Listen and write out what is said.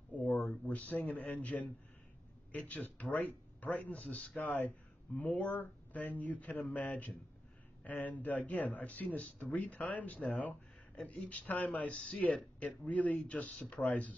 or we're seeing an engine, it just brightens the sky more than you can imagine. And again, I've seen this 3 times now, and each time I see it, it really just surprises.